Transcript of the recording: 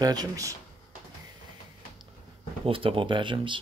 Bedrooms, both double bedrooms.